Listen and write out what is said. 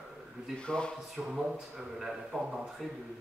Le décor qui surmonte la porte d'entrée.